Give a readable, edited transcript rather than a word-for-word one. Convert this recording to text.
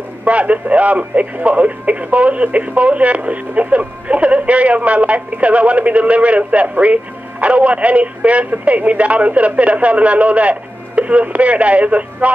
Brought this exposure into this area of my life because I want to be delivered and set free. I don't want any spirits to take me down into the pit of hell, and I know that this is a spirit that is a strong.